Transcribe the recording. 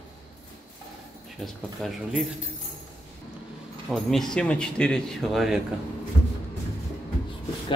Сейчас покажу лифт. Вот, вместимо 4 человека.